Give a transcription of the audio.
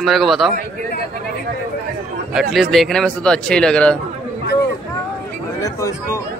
मेरे को बताओ, एटलीस्ट देखने में से तो अच्छा ही लग रहा है। पहले तो इसको।